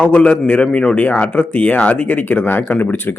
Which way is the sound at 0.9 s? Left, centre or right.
Centre.